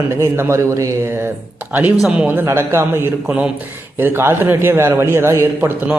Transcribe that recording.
இந்த மாதிரி ஒரு அழிவு சம்பவம் வந்து நடக்காமல் இருக்கணும், இதுக்கு ஆல்டர்னேட்டிவாக வேறு வழி ஏதாவது ஏற்படுத்தணும்.